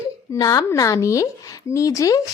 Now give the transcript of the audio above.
নাম না নিয়ে নিজে।